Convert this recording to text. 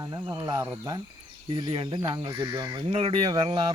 வரலாறு தான் இதில் நாங்கள் சொல்லுவோம். எங்களுடைய வரலாறு.